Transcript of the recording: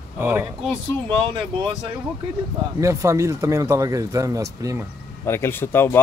A hora que consumar o negócio, aí eu vou acreditar. Minha família também não tava acreditando, minhas primas. Na hora que ele chutar o balde.